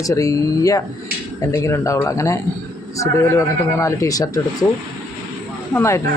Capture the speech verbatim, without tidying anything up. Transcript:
ചെറിയ എന്തെങ്കിലും ഉണ്ടാവുള്ളൂ. അങ്ങനെ സുഡിയോയിൽ വന്നിട്ട് മൂന്നാല് ടീഷർട്ട് എടുത്തു. നന്നായിട്ടുണ്ട്.